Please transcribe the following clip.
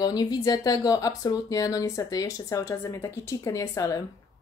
Nie widzę tego absolutnie, no niestety, jeszcze cały czas ze mnie taki chicken jest, ale.